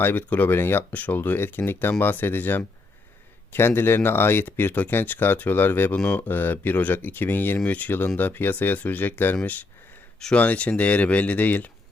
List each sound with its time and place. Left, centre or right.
0.0 s speech: left
10.2 s speech: centre